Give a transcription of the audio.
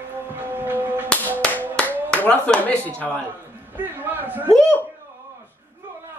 ¡Qué golazo de Messi, chaval! ¡Uh!